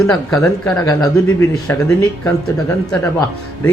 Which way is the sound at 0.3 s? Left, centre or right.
Centre.